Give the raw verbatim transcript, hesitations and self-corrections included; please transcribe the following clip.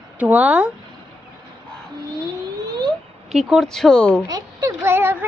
টুয়া, কি করছো? একটু।